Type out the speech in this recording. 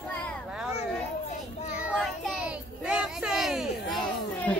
Louder. 14. 15.